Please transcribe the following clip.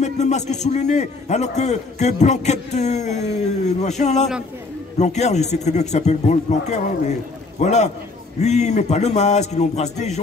Mettre le masque sous le nez, alors que Blanquette, machin là, Blanquer, je sais très bien qu'il s'appelle Blanquer, hein, mais voilà, lui il met pas le masque, il embrasse des gens.